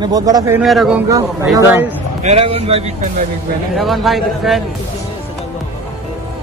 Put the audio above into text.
मैं बहुत बड़ा फैन हूँ एरागॉन का। एरागॉन भाई बिग फैन भाई, बिग फैन। एरागॉन भाई बिग फैन।